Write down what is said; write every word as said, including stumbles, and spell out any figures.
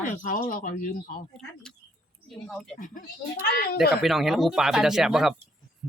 เขาเราก็ยืมเขา ยืมเขาเจ็บ ได้กับพี่น้องเห็นอูปลาเป็นตาแซ่บบ่ครับ